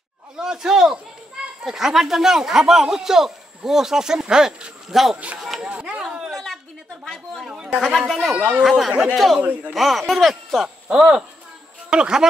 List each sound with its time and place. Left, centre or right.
0.4 s a man's voice: centre
5.1 s a man's voice: right
5.6 s a sound: right
6.3 s a sound: centre
7.4 s chatter: centre
8.1 s speech: centre
9.4 s a man's voice: right
9.8 s speech: centre
10.9 s a man's voice: centre